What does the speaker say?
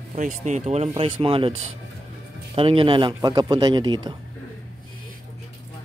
Price nito, walang price mga lods. Tanong nyo na lang pagkapunta nyo dito.